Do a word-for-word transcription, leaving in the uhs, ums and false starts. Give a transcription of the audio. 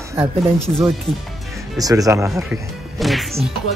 Napenda nchi zote. Vizuri sana, rafiki. Yes.